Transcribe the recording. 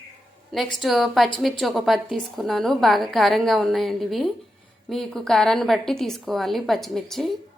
Next పచ్చిమిర్చి ఒక 10 తీసుకున్నాను. బాగా కారంగా ఉన్నాయండి ఇవి. మీకు కారాన్ని బట్టి తీసుకోవాలి పచ్చిమిర్చి.